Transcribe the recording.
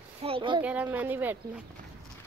वो कह रहा मैं नहीं बैठना।